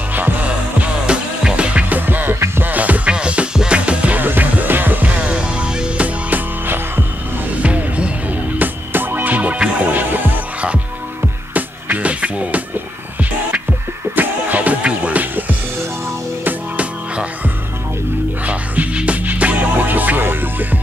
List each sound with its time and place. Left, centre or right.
0.1 s music: right
1.0 s music: centre
2.0 s music: right
3.1 s music: right
4.2 s music: right; by 6.0 s centre
6.0 s music: right
7.6 s music: right
11.5 s music: right
14.1 s music: right
16.7 s music: right
18.4 s music: right